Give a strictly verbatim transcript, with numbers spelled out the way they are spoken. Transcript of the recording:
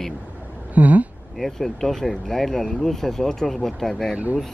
Uh-huh. Eso entonces, da las luces, otros vueltas de luz.